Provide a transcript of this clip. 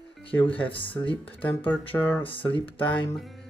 Here we have sleep temperature, sleep time,